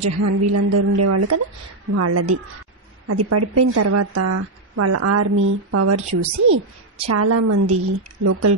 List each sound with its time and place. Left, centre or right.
0.0 s a woman's voice: right
7.1 s a woman's voice: right